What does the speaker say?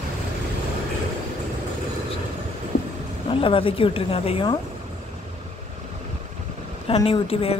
நல்லா வதக்கி விட்டுருங்க. அதையும் தண்ணி ஊற்றி வேக.